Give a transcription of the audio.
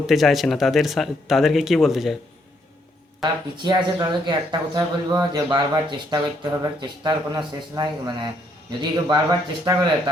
করতে চাইছে না, তাদেরকে কী বলতে চাই? যারা পিছিয়ে আছে তাদেরকে একটা কথাই বলবো যে বারবার চেষ্টা করতে হবে, চেষ্টার কোনো শেষ নাই। মানে যদি কেউ বারবার চেষ্টা করে।